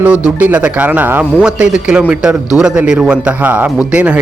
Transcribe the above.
ದುಡ್ಡಿಲ್ಲದ ಕಾರಣ 35 ಕಿಲೋಮೀಟರ್ ದೂರದಲ್ಲಿರುವಂತಹ ಮುದ್ದೇನಹಳ್ಳಿ.